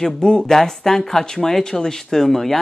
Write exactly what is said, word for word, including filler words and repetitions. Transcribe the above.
Bu dersten kaçmaya çalıştığımı, yani